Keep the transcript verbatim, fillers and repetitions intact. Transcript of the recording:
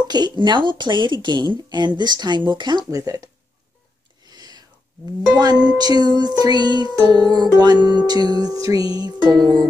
Okay, now we'll play it again, and this time we'll count with it. One, two, three, four, one, two, three, four.